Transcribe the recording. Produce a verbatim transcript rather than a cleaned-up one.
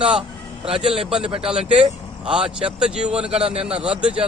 ప్రజల్ని ఇబ్బంది పెట్టాలంటే ఆ చెత్త జీవోని కూడా నిన్న రద్దు.